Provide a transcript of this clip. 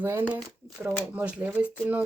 Новини, про можливості нові.